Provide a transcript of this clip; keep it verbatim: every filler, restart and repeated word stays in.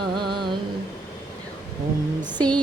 உம்.